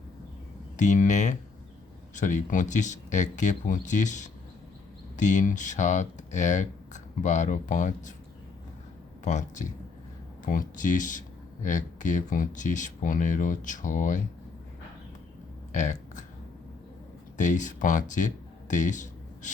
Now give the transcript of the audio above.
তিনে, সরি, 25 একে 25, 3 7 1 12 5 5-এ 25 একে 25, 15 6 1, 23 5-এ 23।